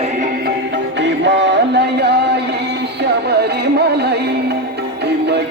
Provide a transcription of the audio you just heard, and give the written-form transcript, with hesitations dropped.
ಹಿಮಾಲಯ ಈ ಶಬರಿಮಲೈ.